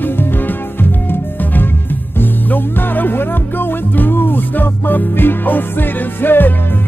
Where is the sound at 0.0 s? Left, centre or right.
Left.